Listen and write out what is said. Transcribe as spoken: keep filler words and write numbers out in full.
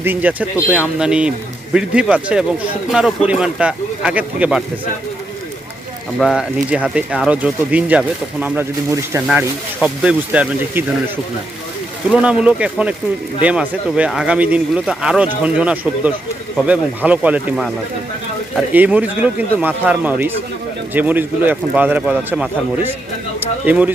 দিন যাচ্ছে ততই আমদানি বৃদ্ধি পাচ্ছে এবং শুকনারও পরিমাণটা আগের থেকে বাড়তেছে। আমরা নিজে হাতে আরও যত দিন যাবে তখন আমরা যদি মরিচটা নাড়ি, শব্দই বুঝতে পারবেন যে কী ধরনের শুকনা। তুলনামূলক এখন একটু ড্যাম আছে, তবে আগামী দিনগুলোতে আরও ঝনঝনা শব্দ হবে এবং ভালো কোয়ালিটি মাল আসবে। আর এই মরিচগুলো কিন্তু মাথার মরিচ, যে মরিচগুলো এখন বাজারে পাওয়া যাচ্ছে মাথার মরিচ, এই মরিচ।